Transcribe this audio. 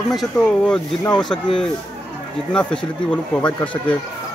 Government से तो वो जितना हो सके, जितना फैसिलिटी वो लोग प्रोवाइड कर सके।